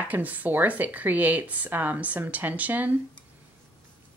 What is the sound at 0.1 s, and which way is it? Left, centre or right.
Speech, right.